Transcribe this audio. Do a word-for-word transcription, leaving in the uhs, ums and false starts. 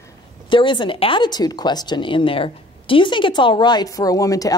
There is an attitude question in there. Do you think it's all right for a woman to